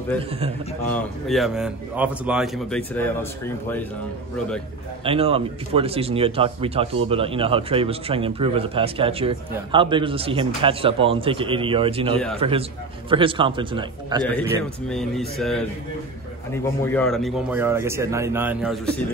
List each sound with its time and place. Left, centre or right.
0.8 s speech: centre
5.0 s a man's voice: centre
14.9 s speech: centre
16.8 s speech: centre